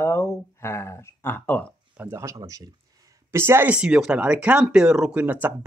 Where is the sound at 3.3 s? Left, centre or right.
Right.